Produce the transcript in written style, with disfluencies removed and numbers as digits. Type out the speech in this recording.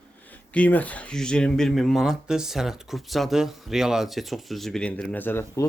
Qiymət 121 min manatdır, sənəd kupçadır. Real alıcıya çox cüzi bir endirim nəzərdə tutulur.